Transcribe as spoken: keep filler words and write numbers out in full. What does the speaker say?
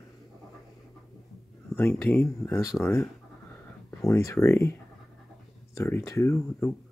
nineteen, that's not it. twenty-three, thirty-two, nope.